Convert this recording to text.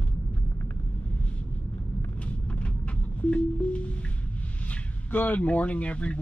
Good morning, everyone.